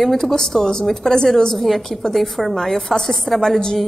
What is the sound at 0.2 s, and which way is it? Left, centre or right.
A woman's voice, centre.